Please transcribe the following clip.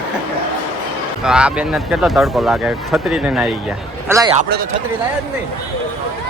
તો આ બેનને કેટલો તડકો લાગે, છત્રી લઈને આવી ગયા. એટલે આપણે તો છત્રી લાયા જ નહીં.